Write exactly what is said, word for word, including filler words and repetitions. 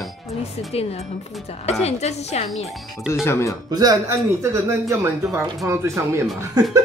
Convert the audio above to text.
你死定了，很复杂。而且你这是下面。我这是下面啊，不是啊，啊你这个那要么你就放放到最上面嘛。